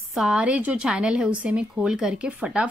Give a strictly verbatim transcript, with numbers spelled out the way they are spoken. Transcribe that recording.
सारे जो चैनल है उसे मैं खोल करके फटाफट।